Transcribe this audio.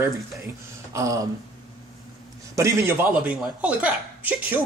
Everything. But even Yavala being like, holy crap, she killed